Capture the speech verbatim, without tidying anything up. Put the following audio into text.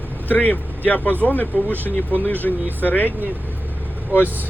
Три діапазони: повишені, понижені і середні. Ось.